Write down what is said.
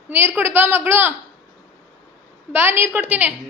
ನೀರು ಕುಡಿ ಬಾ ಮಗಳು, ಬಾ, ನೀರು ಕೊಡ್ತೀನಿ.